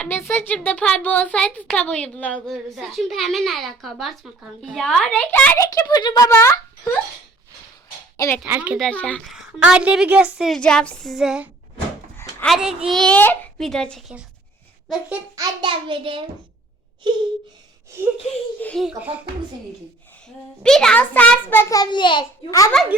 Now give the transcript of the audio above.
Saçım da pembe olsaydı tam uyumlu olurdu. Saçın pembe ne alaka? Abartma kanka. Ya rengarenk yaparım ama. Evet arkadaşlar. Annemi göstereceğim size. Anneciğim video çekiyoruz. Bakın annem benim. Kapattın mı seninki? Biraz ters bakabilir. Ama.